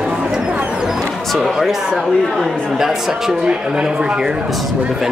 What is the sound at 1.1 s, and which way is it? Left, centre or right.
Music, centre.